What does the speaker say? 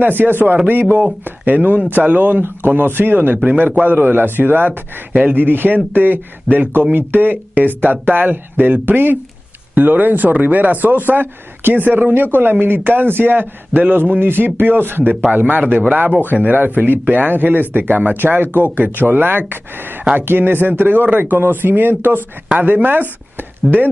Hacía su arribo en un salón conocido en el primer cuadro de la ciudad, el dirigente del Comité Estatal del PRI, Lorenzo Rivera Sosa, quien se reunió con la militancia de los municipios de Palmar de Bravo, General Felipe Ángeles, Tecamachalco, Quecholac, a quienes entregó reconocimientos. Además,